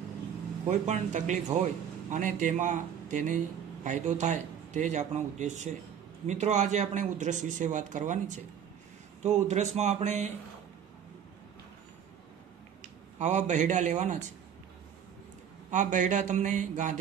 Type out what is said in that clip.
કોઈ પણ તકલીફ હોય અને તેમાં તેને ફાયદો થાય તે જ આપણો ઉદ્દેશ છે. મિત્રો, આજે આપણે ઉધરસ વિશે વાત કરવાની છે. તો ઉધરસમાં આપણે આવા બહેડા લેવાના છે. આ બહેડા તમને ગાંધી